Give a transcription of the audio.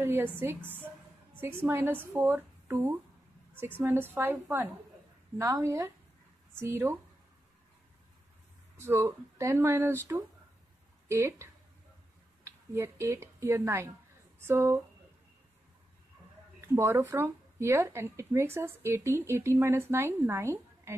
Here 6, 6 minus 4, 2, 6 minus 5, 1. Now here 0. So 10 minus 2, 8. Here 8, here 9. So borrow from here and it makes us 18. 18 minus 9, 9, and